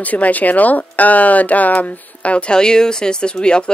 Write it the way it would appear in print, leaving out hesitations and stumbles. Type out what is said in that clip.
To my channel, and I'll tell you, since this will be uploaded.